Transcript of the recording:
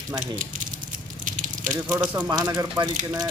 नाही. तरी थोडंसं महानगरपालिकेनं.